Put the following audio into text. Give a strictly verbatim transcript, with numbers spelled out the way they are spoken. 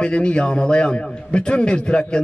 Beleni yağmalayan bütün bir Trakya'nın.